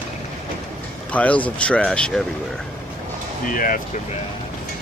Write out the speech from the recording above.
Piles of trash everywhere. The aftermath.